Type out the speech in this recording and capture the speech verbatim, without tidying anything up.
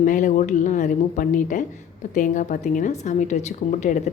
மேலே ஓடலாம் நான் ரிமூவ் பண்ணிட்டேன். இப்போ தேங்காய் பார்த்திங்கன்னா சாமிகிட்ட வச்சு கும்பிட்டு எடுத்து.